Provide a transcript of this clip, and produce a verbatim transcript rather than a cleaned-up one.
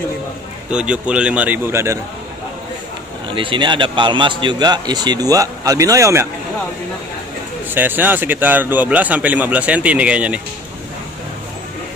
tujuh puluh lima ribu brother. Nah, di sini ada palmas juga isi dua albino ya Om ya? Ya, albino. Size-nya sekitar dua belas sampai lima belas sentimeter nih kayaknya nih.